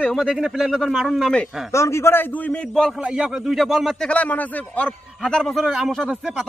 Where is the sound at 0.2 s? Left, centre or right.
Centre.